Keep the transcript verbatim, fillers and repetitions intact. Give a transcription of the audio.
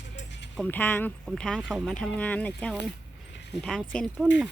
กลุ่มทางกลุ่มทางเขามาทำงานนะเจ้านะ หนทางเส้นปุ้นนะ